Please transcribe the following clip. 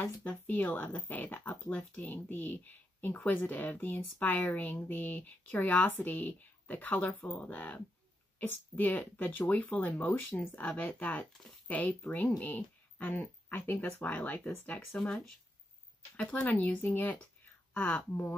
The feel of the Fae, the uplifting, the inquisitive, the inspiring, the curiosity, the colorful, the joyful emotions of it that Fae bring me. And I think that's why I like this deck so much. I plan on using it more.